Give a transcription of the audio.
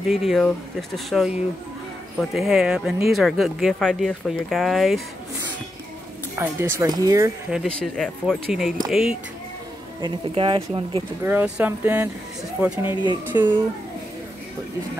Video just to show you what they have. And these are good gift ideas for your guys. Like this right here. And this is at $14.88. And if the guys, you want to give the girls something, this is $14.88 too. But these